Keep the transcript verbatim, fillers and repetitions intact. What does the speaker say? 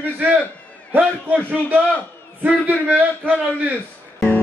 Bizi her koşulda sürdürmeye kararlıyız.